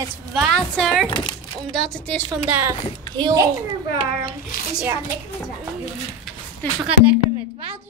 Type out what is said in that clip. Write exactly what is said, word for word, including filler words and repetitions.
Met water, omdat het is vandaag heel lekker warm. Dus we gaan lekker met water doen. Dus we gaan lekker met water.